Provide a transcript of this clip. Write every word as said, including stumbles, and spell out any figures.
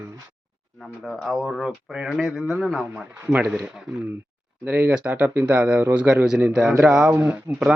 ನಮ್ದು ಅವ್ರ ಪ್ರೇರಣೆದಿಂದನೇ ನಾವು ಮಾಡಿದ್ವಿ. ಮಾಡಿದಿರಿ. ಹ್ಞೂ, ಅಂದರೆ ಈಗ ಸ್ಟಾರ್ಟಪ್ಪಿಂದ ಅದು ರೋಜ್ಗಾರ್ ಯೋಜನೆಯಿಂದ ಅಂದ್ರೆ ಆ ಪ್ರಧಾನ.